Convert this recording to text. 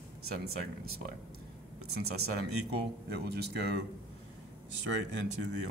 7-segment display. But since I set them equal, it will just go straight into the